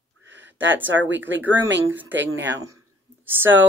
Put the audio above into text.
That's our weekly grooming thing now. So.